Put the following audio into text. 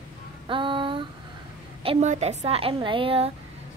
Em ơi, tại sao em lại